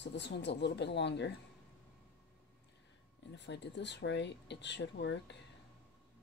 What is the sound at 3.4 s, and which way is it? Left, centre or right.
Speech, left.